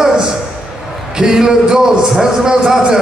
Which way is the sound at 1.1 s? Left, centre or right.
Centre.